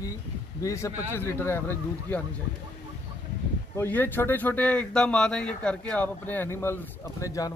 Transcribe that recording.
20 से 25 litre average दूध की आनी चाहिए। तो ये छोटे छोटे इकदाम हैं, ये करके आप अपने एनिमल्स, अपने जानवर।